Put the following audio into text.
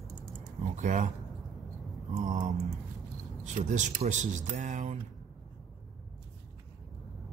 Okay. So this presses down.